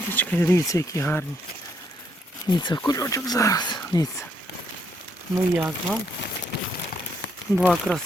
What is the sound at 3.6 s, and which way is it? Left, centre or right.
Speech, left.